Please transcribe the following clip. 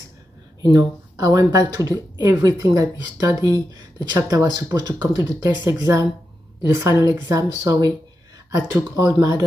You know, I went back to everything that we studied. The chapter was supposed to come to the test exam, to the final exam, sorry. I took all matter.